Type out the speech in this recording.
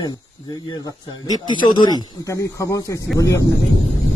যে ইয়ের বাচ্চা। দীপ্তি চৌধুরী। ওইটা আমি ক্ষমাও চাইছি, বলি আপনাকে।